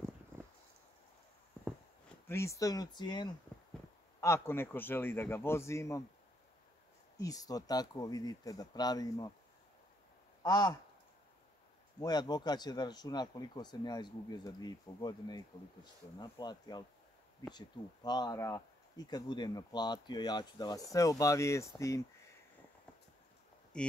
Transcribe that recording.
Pristojnu cijenu, ako neko želi da ga vozimo, isto tako vidite da pravimo. A moj advokat će da računa koliko sam ja izgubio za 2,5 godine i koliko će to naplatiti, ali bit će tu para i kad budem naplatio ja ću da vas sve obavijestim.